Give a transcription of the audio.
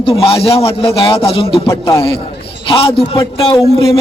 माझ्या म्हटलं गळ्यात अजून दुपट्टा आहे. हा दुपट्टा उमरी.